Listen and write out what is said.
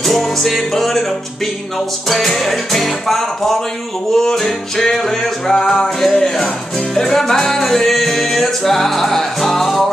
Warden said, buddy, don't you be no square. You can't find a partner, use a wooden chair. Let's rock, yeah. Everybody, let's rock. All